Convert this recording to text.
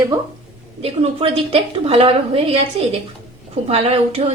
দেবো। দেখুন উপরের দিকটা একটু ভালোভাবে হয়ে গেছে, এই দেখুন খুব ভালোভাবে উঠেও।